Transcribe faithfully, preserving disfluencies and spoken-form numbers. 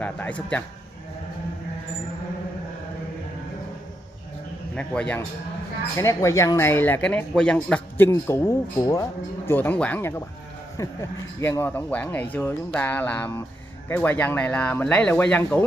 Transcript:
Là tại Sóc Trăng. Nét hoa văn, cái nét hoa văn này là cái nét hoa văn đặc trưng cũ của chùa Tổng Quản nha các bạn. Ghe ngo Tổng Quản ngày xưa chúng ta làm cái hoa văn này là mình lấy là hoa văn cũ.